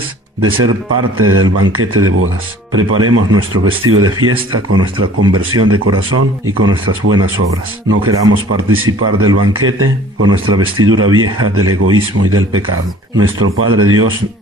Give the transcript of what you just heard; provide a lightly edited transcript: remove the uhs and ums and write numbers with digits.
De ser parte del banquete de bodas. Preparemos nuestro vestido de fiesta con nuestra conversión de corazón y con nuestras buenas obras. No queramos participar del banquete con nuestra vestidura vieja del egoísmo y del pecado. Nuestro Padre Dios